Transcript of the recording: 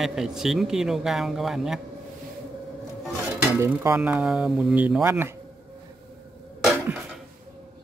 2,9 kg các bạn nhé. Và đến con 1000W này.